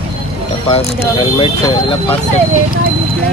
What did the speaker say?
Tapos helmet છે, એટલે fast.